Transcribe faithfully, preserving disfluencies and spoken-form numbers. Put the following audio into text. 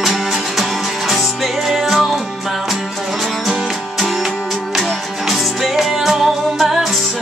I spent all my money. I spent all my